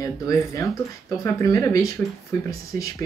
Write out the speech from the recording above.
Do evento. Então foi a primeira vez que eu fui pra CCXP.